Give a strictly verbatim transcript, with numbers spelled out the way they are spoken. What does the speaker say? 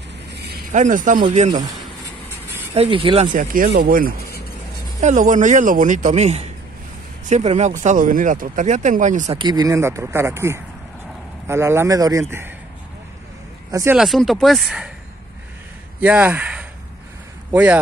Ahí nos estamos viendo. Hay vigilancia aquí, es lo bueno. Es lo bueno y es lo bonito a mí. Siempre me ha gustado venir a trotar. Ya tengo años aquí viniendo a trotar aquí, a la Alameda Oriente. Así el asunto, pues. Ya voy a...